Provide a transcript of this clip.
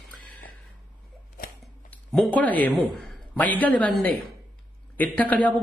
Mu nkola y'emu, Mayiga ne banne ettaka lya.